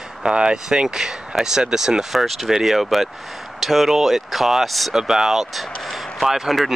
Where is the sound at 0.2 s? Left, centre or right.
Centre.